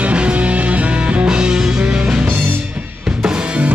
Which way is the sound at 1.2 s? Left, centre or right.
Right.